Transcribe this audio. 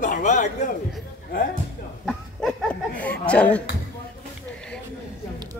চলো।